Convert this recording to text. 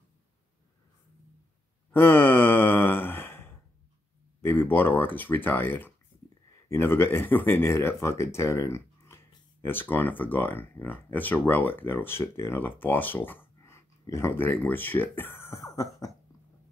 Baby Bottle Rocket's retired. You never got anywhere near that fucking 10, and that's gone and forgotten. You know, that's a relic that'll sit there, another fossil, you know, that ain't worth shit.